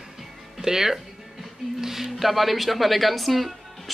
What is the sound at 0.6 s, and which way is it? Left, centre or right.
Speech, centre.